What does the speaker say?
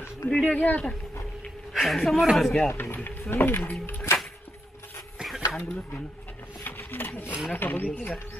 Video घ्या आता समोर. घ्या आता व्हिडिओ. घ्या ना. बघितली का?